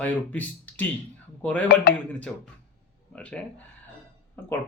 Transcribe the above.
₹5 tea. കുറേ വണ്ടികൾ ഇങ്ങനെ ചവിട്ടും. പക്ഷേ കുഴപ്പം.